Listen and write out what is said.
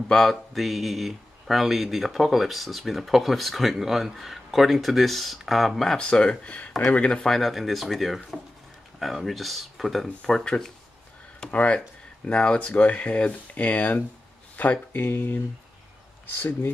About the apparently the apocalypse. There's been apocalypse going on according to this map. So I mean, we're gonna find out in this video. Let me just put that in portrait. All right, now let's go ahead and type in Sydney.